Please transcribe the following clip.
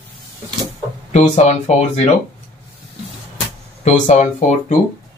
2740, 2742.